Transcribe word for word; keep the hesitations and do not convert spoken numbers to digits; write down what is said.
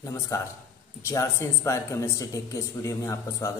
नमस्कार, J R C inspire chemistry take के इस वीडियो में आपका स्वागत।